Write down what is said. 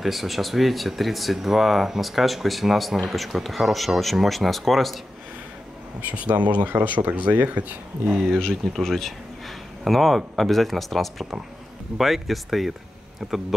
Если вы сейчас видите, 32 на скачку и 17 на выкачку. Это хорошая, очень мощная скорость. В общем, сюда можно хорошо так заехать и жить не тужить. Но обязательно с транспортом. Байк где стоит, это